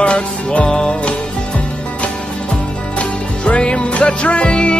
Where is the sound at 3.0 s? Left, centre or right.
Left.